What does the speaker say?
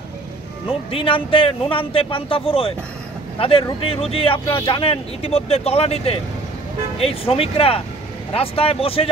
দিন আনতে নুন আনতে পান্তা ফুরোয়, তাদের রুটি রুজি আপনারা জানেন ইতিমধ্যে তলানিতে। এই শ্রমিকরা রাস্তায় বসে।